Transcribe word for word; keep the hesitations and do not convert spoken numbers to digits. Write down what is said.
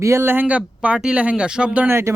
বিয়ের লেহেঙ্গা, পার্টি লেহেঙ্গা, সব ধরনের আইটেম।